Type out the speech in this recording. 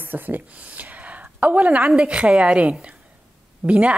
السفلي. أولا عندك خيارين بناء.